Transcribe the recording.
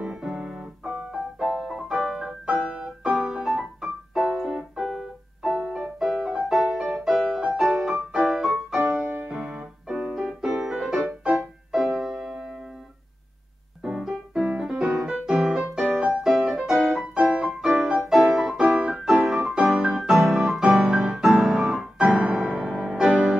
(no speech)